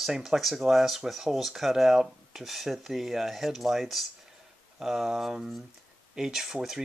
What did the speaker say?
Same plexiglass with holes cut out to fit the headlights. H43.